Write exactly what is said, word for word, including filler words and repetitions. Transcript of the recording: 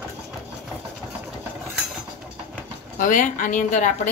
હવે આની અંદર આપણે